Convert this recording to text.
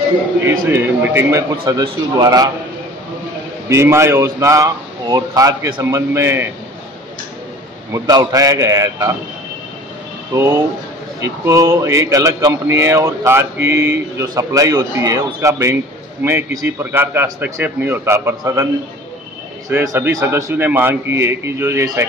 इस मीटिंग में कुछ सदस्यों द्वारा बीमा योजना और खाद के संबंध में मुद्दा उठाया गया था। तो इफको एक अलग कंपनी है और खाद की जो सप्लाई होती है उसका बैंक में किसी प्रकार का हस्तक्षेप नहीं होता। पर सदन से सभी सदस्यों ने मांग की है कि जो ये।